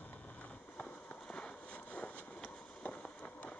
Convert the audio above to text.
(no speech)